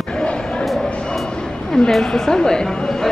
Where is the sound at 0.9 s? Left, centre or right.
Left.